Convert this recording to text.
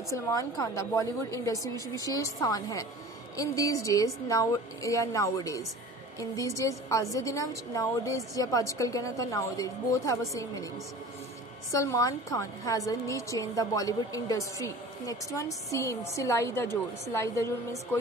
Salman Khan ਦਾ Bollywood industry ਵਿੱਚ ਵਿਸ਼ੇਸ਼ ਸਥਾਨ ਹੈ। In these days, now ਜਾਂ nowadays. In these days, ਅੱਜ ਦੇ ਦਿਨਾਂ ਵਿੱਚ, nowadays ਜੇ ਆਪਾਂ ਅੱਜਕੱਲ੍ਹ ਕਹਿਣਾ ਤਾਂ nowadays, both have a same meanings. Salman Khan has a niche in the Bollywood industry. Next one, seam, ਸਿਲਾਈ ਦਾ ਜੋੜ। ਸਿਲਾਈ ਦਾ ਜੋੜ ਮੀਨਸ ਕੋਈ।